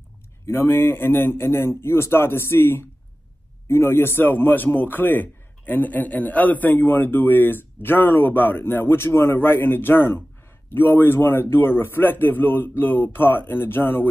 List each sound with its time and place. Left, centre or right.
0.5 s a man's voice: left